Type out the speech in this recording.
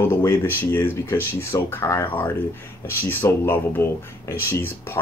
The way that she is, because she's so kind-hearted and she's so lovable and she's